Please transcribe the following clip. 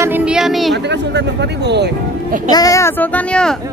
India nih. Nanti kan Sultan Merpati Boy. Ya, Sultan yuk.